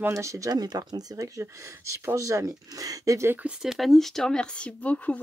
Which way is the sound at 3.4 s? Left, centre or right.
Right.